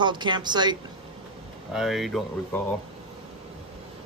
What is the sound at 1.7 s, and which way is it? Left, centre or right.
Speech, centre.